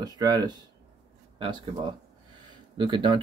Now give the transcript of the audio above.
Stratus basketball. Luka Doncic.